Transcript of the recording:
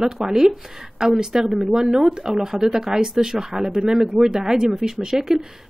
عليه، أو نستخدم ال OneNote، أو لو حضرتك عايز تشرح على برنامج Word عادي مفيش مشاكل.